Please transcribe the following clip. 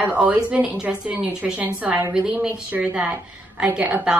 I've always been interested in nutrition, so I really make sure that I get a